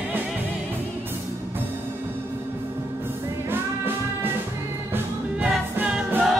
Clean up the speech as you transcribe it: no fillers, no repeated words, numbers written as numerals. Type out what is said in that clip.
Say, I will bless the Lord.